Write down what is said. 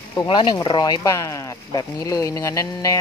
ถุงละ100 บาท แบบนี้เลยเนื้อแน่นๆ